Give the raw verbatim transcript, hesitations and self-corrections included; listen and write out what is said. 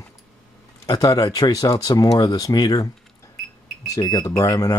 I thought I'd trace out some more of this meter. See, I got the Brymen.